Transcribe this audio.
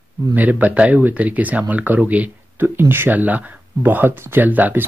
मेरे बताए हुए तरीके से अमल करोगे तो इंशाअल्लाह बहुत जल्द आप इस।